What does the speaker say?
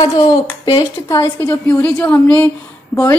जो पेस्ट था, इसकी जो प्यूरी जो हमने बॉईल